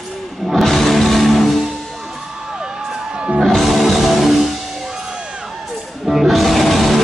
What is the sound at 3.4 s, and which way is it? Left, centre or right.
Music, centre.